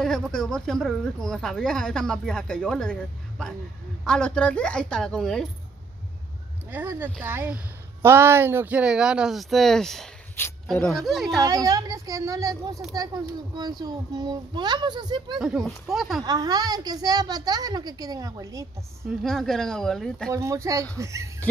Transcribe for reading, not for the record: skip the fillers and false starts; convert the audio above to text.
Dije, porque vos siempre vivís con esa vieja, esa más vieja que yo, le dije. A los 3 días ahí estaba con él. Ese es el detalle. Ay, no quiere ganas ustedes. Pero como hay hombres que no les gusta estar con su, pongamos así pues. Con su esposa. Ajá, en que sea pataja, no que quieren abuelitas. Ajá, que eran abuelitas. Por mucha.